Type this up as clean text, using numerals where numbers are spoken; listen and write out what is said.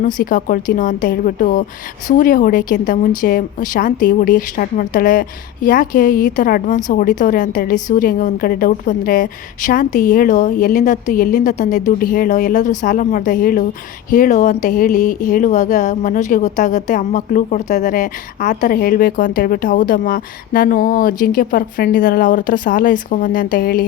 ಸಿಕ್ಕಾಕೊಳ್ತೀನೋ ಅಂತ ಹೇಳ್ಬಿಟ್ಟು ಸೂರ್ಯ ಹೊಡೆಯೋಕ್ಕಿಂತ ಮುಂಚೆ ಶಾಂತಿ ಹೊಡಿಯೋಕ್ಕೆ ಸ್ಟಾರ್ಟ್ ಮಾಡ್ತಾಳೆ. ಯಾಕೆ ಈ ಥರ ಅಡ್ವಾನ್ಸ್ ಹೊಡಿತವ್ರೆ ಅಂತ ಹೇಳಿ ಸೂರ್ಯಂಗೆ ಒಂದು ಕಡೆ ಡೌಟ್ ಬಂದರೆ, ಶಾಂತಿ ಹೇಳು, ಎಲ್ಲಿಂದ ತಂದೆ ದುಡ್ಡು ಹೇಳು, ಎಲ್ಲಾದರೂ ಸಾಲ ಮಾಡ್ದೆ ಹೇಳು ಹೇಳು ಅಂತ ಹೇಳುವಾಗ ಮನೋಜ್ಗೆ ಗೊತ್ತಾಗುತ್ತೆ ಅಮ್ಮ ಕ್ಲೂ ಕೊಡ್ತಾ ಇದ್ದಾರೆ, ಆ ಥರ ಹೇಳಬೇಕು ಅಂತ ಹೇಳ್ಬಿಟ್ಟು, ಹೌದಮ್ಮ ನಾನು ಜಿಂಕೆ ಪಾರ್ಕ್ ಫ್ರೆಂಡ್ ಇದ್ದಾರಲ್ಲ ಅವ್ರ ಹತ್ರ ಸಾಲ ಇಸ್ಕೊಂಬಂದೆ ಅಂತ ಹೇಳಿ.